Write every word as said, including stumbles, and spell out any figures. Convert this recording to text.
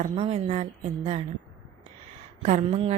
കർമ്മമെന്നാൽ എന്താണ്? കർമ്മങ്ങൾ.